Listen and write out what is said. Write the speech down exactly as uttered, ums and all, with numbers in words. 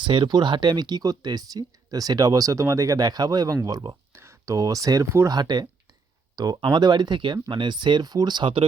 শেরপুর হাটে আমি কি করতে এসেছি, তো সেটা অবশ্যই তোমাদেরকে দেখাবো এবং বলবো। তো শেরপুর হাটে তো আমাদের বাড়ি থেকে মানে শেরপুর সতেরো।